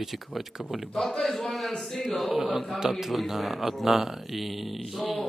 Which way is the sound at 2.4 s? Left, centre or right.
Centre.